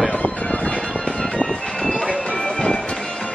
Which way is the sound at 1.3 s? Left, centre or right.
Left.